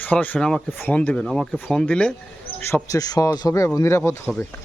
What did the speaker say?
সরাসরি আমাকে ফোন দিবেন। আমাকে ফোন দিলে সবচেয়ে সহজ হবে এবং নিরাপদ হবে।